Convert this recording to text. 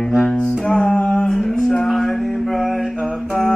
Star shining bright above.